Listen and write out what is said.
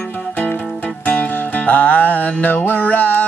I know where I